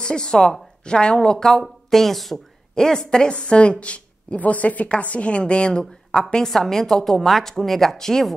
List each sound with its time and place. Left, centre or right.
0.0 s a woman's voice: centre
1.9 s a woman's voice: centre; by 6.2 s left
6.4 s speech: centre